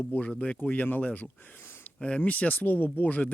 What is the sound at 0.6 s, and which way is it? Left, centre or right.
Speech, left.